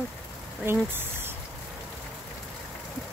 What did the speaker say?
Thanks.